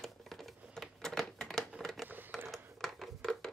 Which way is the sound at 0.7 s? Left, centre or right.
Centre.